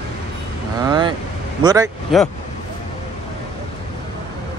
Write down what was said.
Đấy, mướt đấy nhá.